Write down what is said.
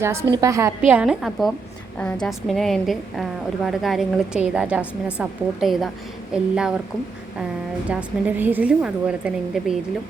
Jasmine ഇപ്പോൾ ഹാപ്പിയാണ്. അപ്പോൾ ജാസ്മിന് വേണ്ടി ഒരുപാട് കാര്യങ്ങൾ ചെയ്ത, ജാസ്മിനെ സപ്പോർട്ട് ചെയ്ത എല്ലാവർക്കും ജാസ്മിന്റെ പേരിലും അതുപോലെ തന്നെ എന്റെ പേരിലും.